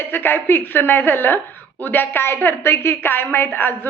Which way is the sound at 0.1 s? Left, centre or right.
Left.